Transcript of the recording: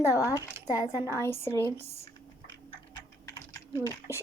Da var. Zaten Ice Ribs.